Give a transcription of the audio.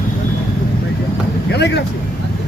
गेला इकडं.